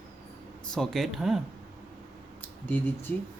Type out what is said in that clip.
Socket, হ্যাঁ, দিয়ে দিচ্ছি।